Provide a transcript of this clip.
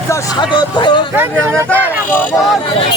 স্বাগত।